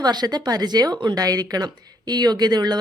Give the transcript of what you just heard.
വർഷത്തെ പരിചയവും ഉണ്ടായിരിക്കണം. ഈ യോഗ്യതയുള്ളവർ.